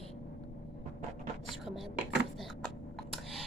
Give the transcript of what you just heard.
Scrub my lips with it.